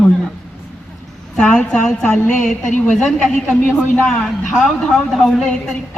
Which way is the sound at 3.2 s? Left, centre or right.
Centre.